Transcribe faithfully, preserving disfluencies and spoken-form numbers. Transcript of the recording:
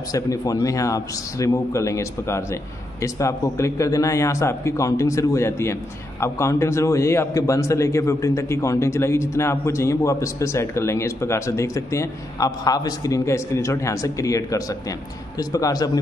से अपने फ़ोन में यहाँ आप रिमूव कर लेंगे इस प्रकार से। इस पर आपको क्लिक कर देना है, यहाँ से आपकी काउंटिंग शुरू हो जाती है। अब काउंटिंग शुरू हो जाएगी, आपके वन से लेके फिफ्टीन तक की काउंटिंग चलेगी, जितना आपको चाहिए वो आप इस पर सेट कर लेंगे। इस प्रकार से देख सकते हैं आप हाफ स्क्रीन का स्क्रीनशॉट यहाँ से क्रिएट कर सकते हैं। तो इस प्रकार से अपने।